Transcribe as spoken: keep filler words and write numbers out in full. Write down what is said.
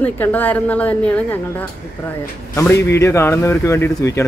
നിൽക്കേണ്ടതായിരുന്നുള്ളത് തന്നെയാണ് ഞങ്ങളുടെ അഭിപ്രായം. നമ്മുടെ ഈ വീഡിയോ കാണുന്നവർക്ക് വേണ്ടിയിട്ട് ചോദിക്കുകയാണ്.